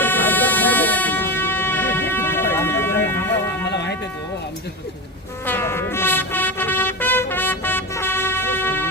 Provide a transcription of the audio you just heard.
आम्हाला माहित आहे तो आमच्या.